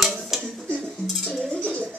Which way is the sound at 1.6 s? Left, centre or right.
Right.